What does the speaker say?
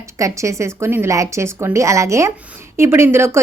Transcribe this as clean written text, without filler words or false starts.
Cut చేసేసుకొని ఇందులో add చేసుకోండి. అలాగే ఇప్పుడు ఇందులో